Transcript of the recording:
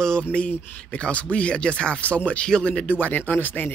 Love me because we have just have so much healing to do. I didn't understand.